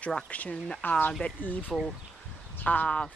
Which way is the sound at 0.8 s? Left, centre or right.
Left.